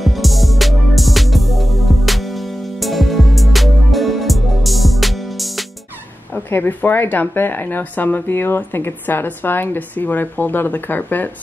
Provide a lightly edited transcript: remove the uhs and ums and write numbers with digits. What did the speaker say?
Okay, before I dump it, I know some of you think it's satisfying to see what I pulled out of the carpet.